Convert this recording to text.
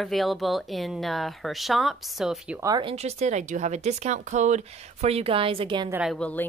Available in her shop. So if you are interested, I do have a discount code for you guys, again, that I will link.